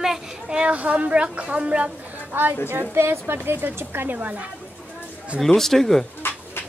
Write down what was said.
में होमवर्क और पेज फट गई तो चिपकाने वाला। Glue stick.